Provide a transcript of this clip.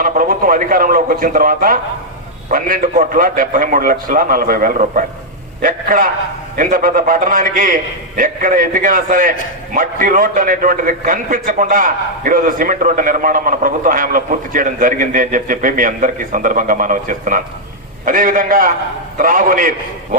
మన ప్రభుత్వం అధికారంలోకి వచ్చిన తర్వాత 12,73,40,000 రూపాయలు. ఎక్కడ ఇంత పెద్ద పట్టణానికి ఎక్కడ ఎతికినా సరే మట్టి రోడ్డు అనేటువంటిది కనిపించకుండా ఈరోజు సిమెంట్ రోడ్డు నిర్మాణం మన ప్రభుత్వ హయాంలో పూర్తి చేయడం జరిగింది అని చెప్పి మీ అందరికీ సందర్భంగా మనం చేస్తున్నాను. అదేవిధంగా త్రాగునీరు.